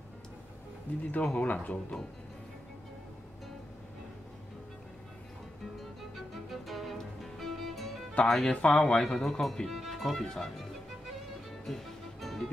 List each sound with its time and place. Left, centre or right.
1.2 s speech: centre
1.5 s speech: left
5.8 s music: centre
8.2 s speech: centre
8.5 s speech: left
9.1 s speech: centre
11.6 s music: centre